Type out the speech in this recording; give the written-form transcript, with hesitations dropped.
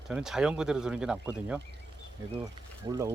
저는 자연 그대로 두는 게 낫거든요. 그래도 올라오.